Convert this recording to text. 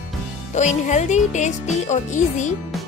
तो इन healthy, tasty और easy.